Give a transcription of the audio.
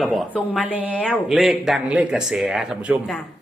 ระบอก ส่งมาแล้ว เลขดังเลขกระแสท่านผู้ชม จ้ะ